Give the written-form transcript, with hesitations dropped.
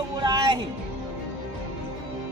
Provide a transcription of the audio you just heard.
બોલાય.